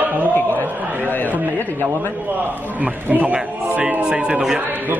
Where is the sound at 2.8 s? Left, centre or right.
Right.